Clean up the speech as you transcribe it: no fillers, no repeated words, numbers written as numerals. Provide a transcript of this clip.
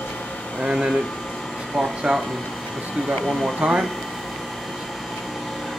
And then it sparks out, and let's do that one more time.